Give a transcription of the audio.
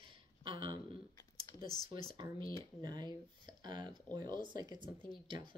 The Swiss Army knife of oils. Like, it's something you definitely